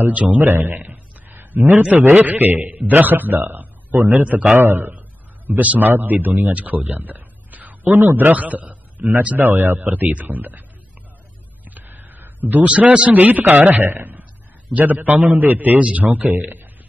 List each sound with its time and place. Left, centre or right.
0.1 s a man's voice: right
0.5 s a man's voice: right
3.4 s a sound: right
4.1 s a man's voice: right
4.6 s a man's voice: right
6.4 s a sound: right
8.2 s a man's voice: right
9.4 s a man's voice: right
11.7 s a sound: right
12.7 s a man's voice: right